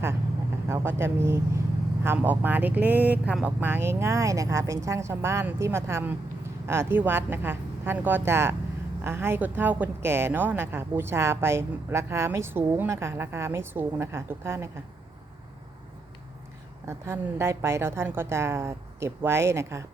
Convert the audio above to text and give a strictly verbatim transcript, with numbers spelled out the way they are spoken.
ค่ะนะคะเขาก็จะมี ทำออกมาเล็กๆทำออกมาง่าย ๆนะคะ เป็นช่างชาวบ้านที่มาทำเอ่อที่วัดนะคะ ท่านก็จะอ่าให้คนเฒ่าคนแก่เนาะนะคะ บูชาไปราคาไม่สูงนะคะ ราคาไม่สูงนะคะ ทุกท่านนะคะ เอ่อท่านได้ไปแล้วท่านก็จะเก็บไว้นะคะ